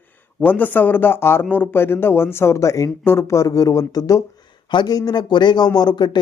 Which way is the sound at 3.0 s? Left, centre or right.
Left.